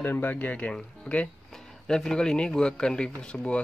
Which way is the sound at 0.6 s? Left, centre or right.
Left.